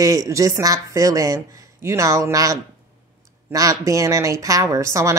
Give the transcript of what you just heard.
Just not feeling, you know, not being in a power. Someone